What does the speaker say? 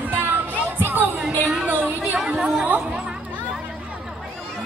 Chúng ta sẽ cùng đến với điệu múa.